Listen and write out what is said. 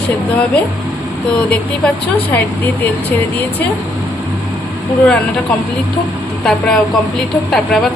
সেদ্ধ হবে। তো দেখতেই পাচ্ছ সাইড দিয়ে তেল ছেড়ে দিয়েছে। পুরো রান্নাটা কমপ্লিট হোক, তারপরে আবার।